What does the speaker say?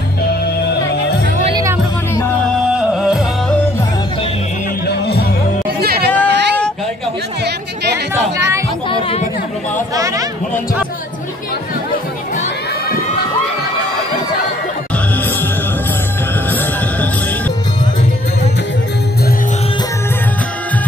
अलि राम्रो बनाएको। गायिका हुनुहुन्छ कविता थापा मगरजी पनि हाम्रो माझमा हुनुहुन्छ।